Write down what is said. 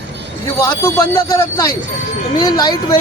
ही वाहतूक बंद करत नाही. तुम्ही लाईट.